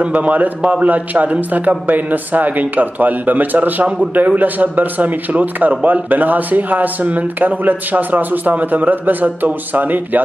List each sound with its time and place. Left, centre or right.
0.0 s a man's voice: right